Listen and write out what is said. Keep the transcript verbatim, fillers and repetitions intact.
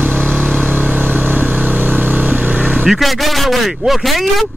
You can't go that way. Well, can you?